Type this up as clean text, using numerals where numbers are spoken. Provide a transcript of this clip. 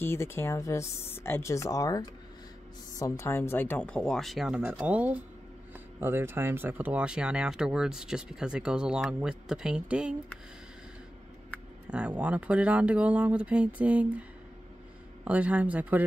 The canvas edges are. Sometimes I don't put washi on them at all. Other times I put the washi on afterwards just because it goes along with the painting. And I want to put it on to go along with the painting. Other times I put it